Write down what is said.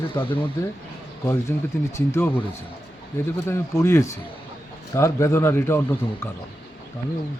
তাদের মধ্যে কয়েকজনকে তিনি চিনতেও পেরেছেন। এদের কথা আমি পড়িয়েছি, তার বেদনার এটা অন্যতম কারণ। আমি।